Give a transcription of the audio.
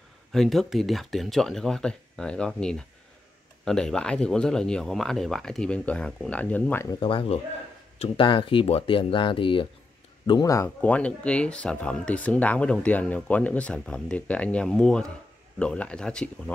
Hình thức thì đẹp tuyển chọn cho các bác đây. Đấy, các bác nhìn này. Để bãi thì cũng rất là nhiều, có mã để bãi thì bên cửa hàng cũng đã nhấn mạnh với các bác rồi. Chúng ta khi bỏ tiền ra thì đúng là có những cái sản phẩm thì xứng đáng với đồng tiền, có những cái sản phẩm thì cái anh em mua thì đổi lại giá trị của nó.